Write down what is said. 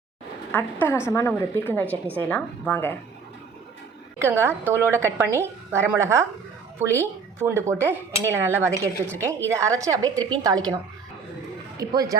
அட்டகாசமான ஒரு பீர்க்கங்காய் சட்னி செய்யலாம் வாங்க. பீர்க்கங்காய் தோலோடு கட் பண்ணி வரமிளகா, புளி, பூண்டு போட்டு எண்ணெயில் நல்லா வதக்கி எடுத்து வச்சுருக்கேன். இதை அரைச்சி அப்படியே திருப்பியும் தாளிக்கணும். இப்போது.